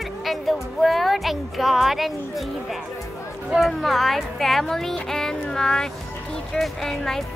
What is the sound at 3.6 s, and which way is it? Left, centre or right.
Speech, centre.